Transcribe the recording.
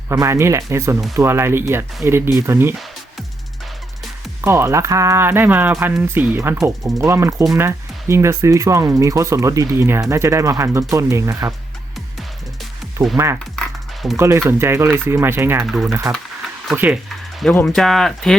ประมาณนี้แหละในส่วนของตัวรายละเอียด SSD ตัวนี้ ก็ราคาได้มา1,400 1,600ผมก็ว่ามันคุ้มนะ ยิ่งถ้าซื้อช่วงมีโค้ดส่วนลดดีๆเนี่ย น่าจะได้มาพันต้นๆเองนะครับ ถูกมาก ผมก็เลยสนใจก็เลยซื้อมาใช้งานดูนะครับ โอเค เดี๋ยวผมจะ test.